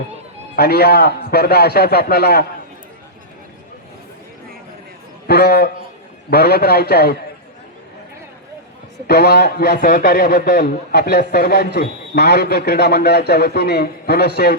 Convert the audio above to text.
आणि या स्पर्धा अशाच आपल्याला पुढं भरवत राहायच्या आहेत. तेव्हा या सहकार्याबद्दल आपल्या सर्वांचे महारुद्र क्रीडा मंडळाच्या वतीने पुनश्च.